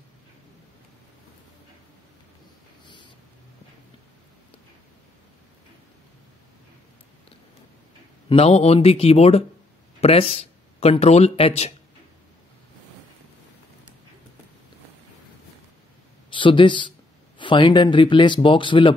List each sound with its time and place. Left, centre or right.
8.3 s speech: centre
16.3 s speech: centre